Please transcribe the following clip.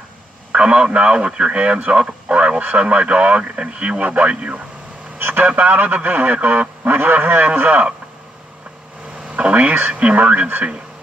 Come out now with your hands up, or I will send my dog and he will bite you. Step out of the vehicle with your hands up. Police emergency.